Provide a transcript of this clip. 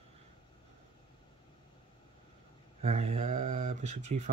Alright, bishop g5.